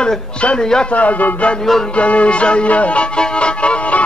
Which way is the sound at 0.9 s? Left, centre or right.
Left.